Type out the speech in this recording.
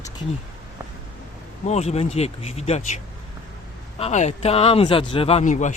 Może będzie jakoś widać, ale tam za drzewami właśnie.